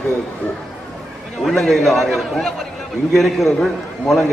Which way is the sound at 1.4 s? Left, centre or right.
Centre.